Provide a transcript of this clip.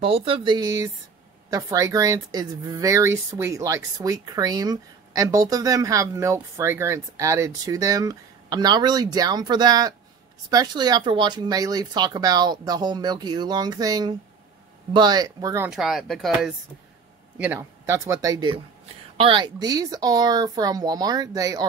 Both of these, the fragrance is very sweet, like sweet cream. And both of them have milk fragrance added to them. I'm not really down for that, especially after watching Meileaf talk about the whole milky oolong thing. But we're going to try it because, you know, that's what they do. All right, these are from Walmart. They are